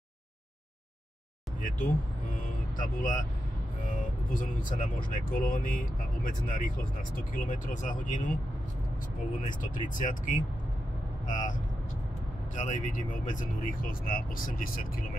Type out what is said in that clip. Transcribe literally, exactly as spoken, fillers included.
Je tu e, tabuľa e, upozorňujúca na možné kolóny a obmedzená rýchlosť na sto kilometrov za hodinu z pôvodnej stotridsiatky a ďalej vidíme obmedzenú rýchlosť na osemdesiat kilometrov.